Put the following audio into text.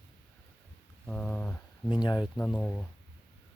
Міняють на нову.